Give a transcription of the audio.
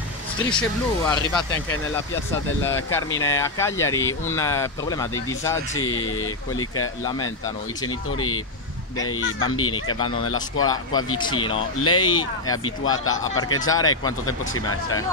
Strisce blu arrivate anche nella piazza del Carmine a Cagliari, un problema dei disagi, quelli che lamentano i genitori dei bambini che vanno nella scuola qua vicino. Lei è abituata a parcheggiare e quanto tempo ci mette?